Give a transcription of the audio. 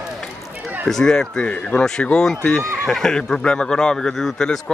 Presidente, conosce i conti, il problema economico di tutte le scuole.